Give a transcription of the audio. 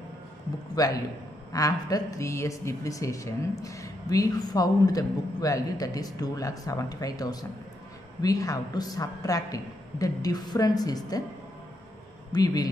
Book value. After 3 years depreciation, we found the book value, that is 2,75,000. We have to subtract it. The difference is the we will